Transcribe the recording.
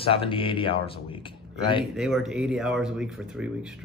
70, 80 hours a week, right? They worked 80 hours a week for 3 weeks straight.